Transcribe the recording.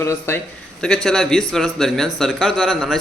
વર્ષ થાય. તો કે છેલ્લા 20 વર્ષ દરમિયાન સરકાર દ્વારા નાણાં.